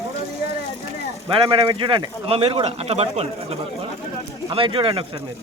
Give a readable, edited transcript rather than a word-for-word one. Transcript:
Madam madam ఇటు చూడండి. అమ్మ మీరు కూడా అట్లా పట్టుకోండి, అట్లా పట్టుకోండి. అమ్మ ఇటు చూడండి ఒకసారి మీరు.